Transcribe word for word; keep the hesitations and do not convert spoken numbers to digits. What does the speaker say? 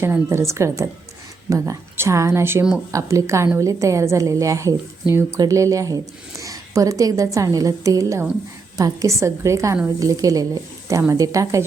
नंतरच कळतात. बघा, छान असे मु आपले कानवले तयार झालेले आहेत आणि उकडलेले आहेत. परत एकदा चाळणीला तेल लावून बाकी सगळे कानवले केलेले त्यामध्ये टाकायचे.